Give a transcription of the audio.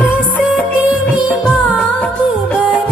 રસતીની બાગ.